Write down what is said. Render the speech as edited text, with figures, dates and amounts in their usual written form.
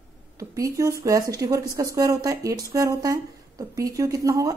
तो PQ square 64 किसका square होता है? 8 स्क्वायर होता है। तो PQ कितना होगा?